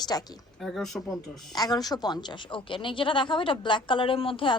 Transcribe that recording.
কি? 1150। 1150। ওকে, নেক্সট যেটা দেখাবো এটা ব্ল্যাক কালারের মধ্যে।